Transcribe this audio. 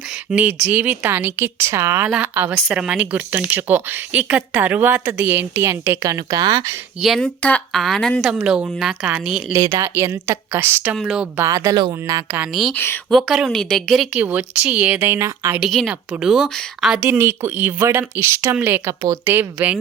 నీ జీవితానికి చాలా అవసరమని గుర్తుంచుకో. ఇక తరువాతది ఏంటి అంటే కనుక, ఎంత ఆనందంలో ఉన్నా కానీ లేదా ఎంత కష్టంలో బాధలో ఉన్నా కానీ ఒకరు నీ దగ్గరికి వచ్చి ఏదైనా అడిగినప్పుడు అది నీకు ఇవ్వడం ఇష్టం లేకపోతే.